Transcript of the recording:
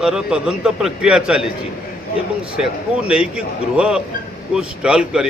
ତଦନ୍ତ ପ୍ରକ୍ରିୟା ଚାଲିଛି ଏବଂ ସେକୁ ନେଇକି ଗୃହକୁ ଷ୍ଟଲ୍ କରି।